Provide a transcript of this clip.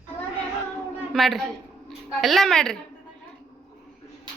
ಮಾಡ್ರಿ, ಎಲ್ಲ ಮಾಡ್ರಿ.